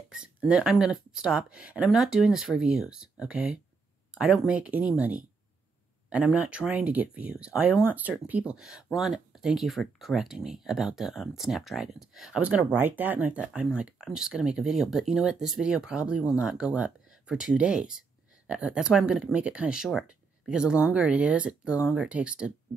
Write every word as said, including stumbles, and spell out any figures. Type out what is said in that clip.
And then I'm gonna stop. And I'm not doing this for views, okay? I don't make any money. And I'm not trying to get views. I want certain people. Ron, thank you for correcting me about the um, Snapdragons. I was gonna write that, and I thought, I'm like, I'm just gonna make a video. But you know what? This video probably will not go up for two days. That's why I'm gonna make it kinda short, because the longer it is, the longer it takes to